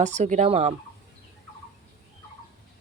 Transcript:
500 গ্রাম আম।